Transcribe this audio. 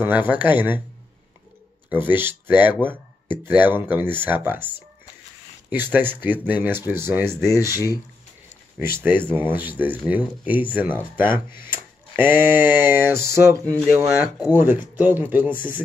Bolsonaro vai cair, né? Eu vejo trégua e treva no caminho desse rapaz. Isso está escrito nas minhas previsões desde 23/11/2019, tá? Só me deu uma cura que todo mundo pergunta se esse